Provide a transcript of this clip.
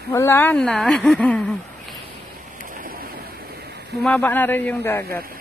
Wala na. Bumaba na rin yung dagat.